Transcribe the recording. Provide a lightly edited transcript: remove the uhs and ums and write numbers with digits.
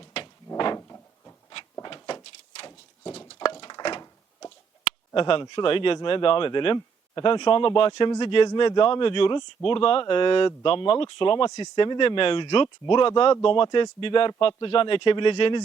Efendim şurayı gezmeye devam edelim. Efendim şu anda bahçemizi gezmeye devam ediyoruz. Burada damlalık sulama sistemi de mevcut. Burada domates, biber, patlıcan ekebileceğiniz